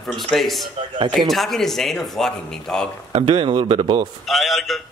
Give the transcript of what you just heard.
From space. Are you talking to Zane or vlogging me, dog? I'm doing a little bit of both. I gotta go.